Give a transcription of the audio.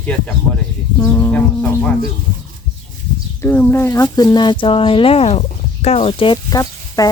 เที่ยจำบ่ได้ดิ ยามมื้อเช้ามาลืม ลืมเลย เอาขึ้นหน้าจอให้แล้ว 97 กับ